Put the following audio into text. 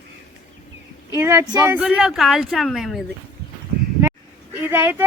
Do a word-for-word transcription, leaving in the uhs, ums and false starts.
ఇది వచ్చేసి బొగ్గుల్లో కాల్చాం మేము ఇది. ఇదైతే.